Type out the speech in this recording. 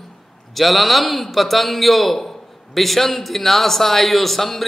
Jalanam Patangyo Vishanti Nasayo.